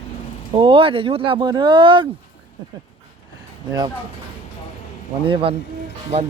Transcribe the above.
โอ้ยเดี๋ยวหยุดแล้วมือหนึง นี่ครับ วันนี้วัน